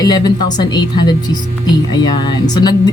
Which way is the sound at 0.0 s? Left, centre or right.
Centre.